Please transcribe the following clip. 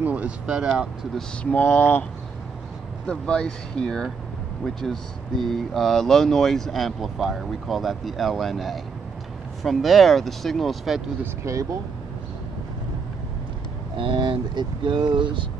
Signal is fed out to the small device here, which is the low noise amplifier. We call that the LNA. From there, the signal is fed through this cable, and it goes